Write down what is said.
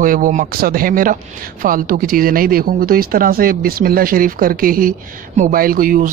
है वो मकसद है मेरा, फ़ालतू की चीज़ें नहीं देखूँगी। तो इस तरह से बिस्मिल्लाह शरीफ करके ही मोबाइल को यूज़।